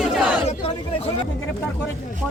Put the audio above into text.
গ্রেপ্তার করে।